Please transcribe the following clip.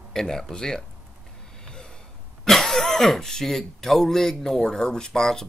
And that was it. She totally ignored her responsibility.